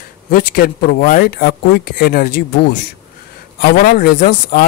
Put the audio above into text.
which can provide a quick energy boost. Overall, raisins are